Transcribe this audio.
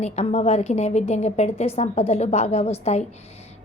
అమ్మవారికి నైవేద్యంగా పెడితే సంపదలు బాగా వస్తాయి.